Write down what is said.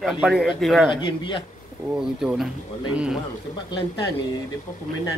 Yang paling aktif lah. Rajin pergi lah. Oh gitu nah. Orang lain kurang. Sebab Kelantan ni, depa permainan.